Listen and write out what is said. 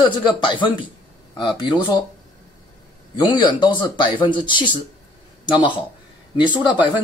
这个百分比啊，比如说永远都是70%，那么好，你输到百分。